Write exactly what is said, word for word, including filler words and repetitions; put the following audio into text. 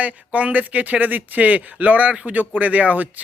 কংগ্রেসকে ছেড়ে দিচ্ছে, লড়ার সুযোগ করে দেওয়া হচ্ছে।